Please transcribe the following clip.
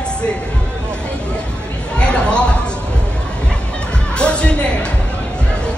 Sexy and hot. What's your name?